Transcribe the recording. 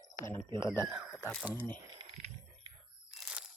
Yan ang Furadan. Matapang yun eh.